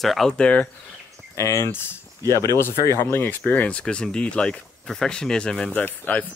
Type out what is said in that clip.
Are out there. And yeah, but it was a very humbling experience because indeed, like, perfectionism, and I've